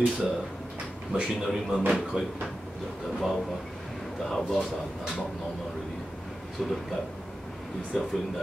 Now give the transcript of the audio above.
This machinery murmur, we call it the valve, the heart valves are not normal already. So the blood, instead of flowing.